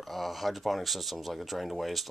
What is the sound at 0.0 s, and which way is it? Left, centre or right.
Speech, centre.